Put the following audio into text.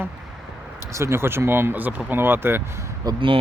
Сьогодні хочемо вам запропонувати одну.